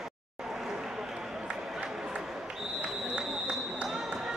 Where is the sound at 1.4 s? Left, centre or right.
Right.